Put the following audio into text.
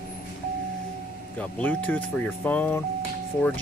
Got Bluetooth for your phone, 4G